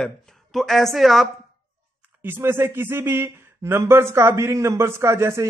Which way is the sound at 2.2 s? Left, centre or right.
Right.